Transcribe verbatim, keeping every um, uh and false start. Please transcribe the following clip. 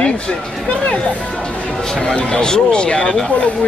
Bro, na